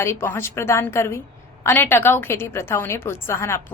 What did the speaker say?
પહોંચ પ્રદાન કરવી અને ટકાઉ ખેતી પ્રથાઓને પ્રોત્સાહન આપવું.